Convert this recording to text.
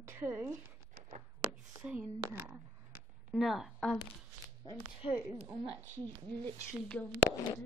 Two, saying that. No, I'm two. I'm actually literally going to.